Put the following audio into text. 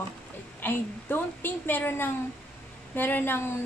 I don't think meron ng